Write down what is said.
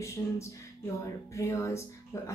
Your prayers, your